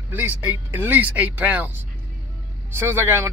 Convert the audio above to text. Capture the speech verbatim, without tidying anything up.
At least eight, at least eight pounds. As soon as I got in my